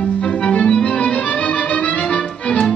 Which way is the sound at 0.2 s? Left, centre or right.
Left.